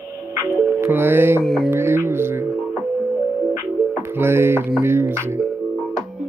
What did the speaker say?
Playing music. Played music.